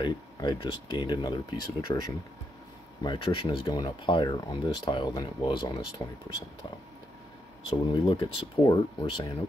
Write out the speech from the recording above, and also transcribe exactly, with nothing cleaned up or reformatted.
I just gained another piece of attrition. My attrition is going up higher on this tile than it was on this twenty percent tile. So when we look at support, we're saying,